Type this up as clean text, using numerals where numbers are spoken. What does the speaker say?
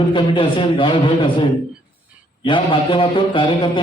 Committee असेल, गाव भेट असेल, या माध्यमातून कार्यकर्त्यांनी.